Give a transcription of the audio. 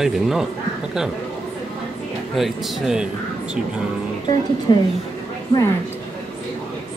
Maybe not. Look at that. 32, £2. 32. Red.